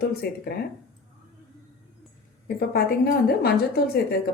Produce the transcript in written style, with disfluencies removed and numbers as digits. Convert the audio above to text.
தூள் சேர்த்துக்கிறேன். இப்போ பார்த்தீங்கன்னா வந்து மஞ்சத்தூள் சேர்த்ததுக்கு.